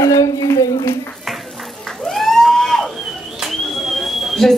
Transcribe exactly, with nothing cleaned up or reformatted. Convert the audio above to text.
Love you, baby. Je